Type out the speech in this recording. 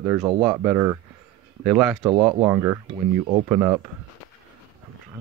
There's a lot better, they last a lot longer when you open up.